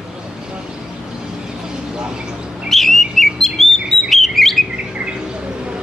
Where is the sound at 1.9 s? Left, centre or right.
Centre.